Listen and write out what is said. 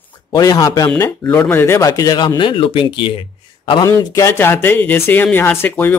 और यहाँ पे हमने लोड में दे दिया, बाकी जगह हमने लूपिंग की है। अब हम क्या चाहते हैं, जैसे ही हम यहाँ से कोई भी